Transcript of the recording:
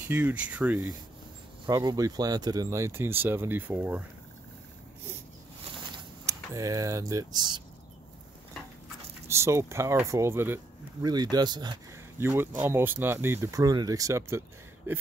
Huge tree, probably planted in 1974, and it's so powerful that it really doesn't, you would almost not need to prune it, except that if